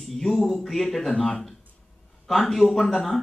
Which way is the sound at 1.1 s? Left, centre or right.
Centre.